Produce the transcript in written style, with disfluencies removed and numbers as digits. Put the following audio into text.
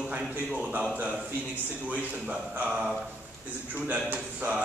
Timetable about the Phoenix situation, but is it true that if